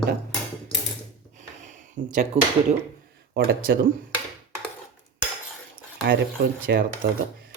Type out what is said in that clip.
ചക്കക്കുരു ഉടച്ചതും അരപ്പും ചേർത്തത്.